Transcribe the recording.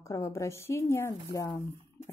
Кровообращения, для